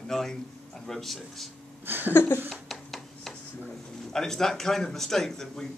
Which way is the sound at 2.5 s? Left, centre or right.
Centre.